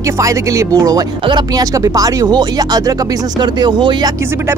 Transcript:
के फायदे के लिए बोल रहा हूँ। अगर आप प्याज का व्यापारी हो या अदरक का बिजनेस करते हो या किसी भी टाइप।